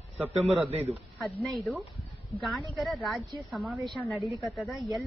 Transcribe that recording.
September 15. 15 ಗಾಣಿಗರ ರಾಜ್ಯ ಸಮಾವೇಶ ನಡೀಲಿಕತ್ತದ.